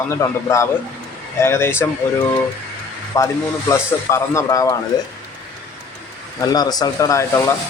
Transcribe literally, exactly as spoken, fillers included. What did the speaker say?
വന്നിട്ടുണ്ട് പ്രാവ്. ഏകദേശം ഒരു പതിമൂന്ന് പ്ലസ് പറന്ന പ്രാവാണിത്. നല്ല റിസൾട്ടഡ് ആയിട്ടുള്ള.